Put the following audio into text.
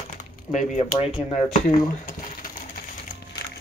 Maybe a break in there too.